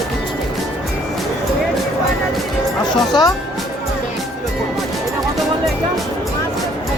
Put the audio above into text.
আর শশা?